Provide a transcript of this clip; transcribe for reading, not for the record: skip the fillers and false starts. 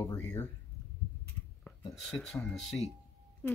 Over here that sits on the seat.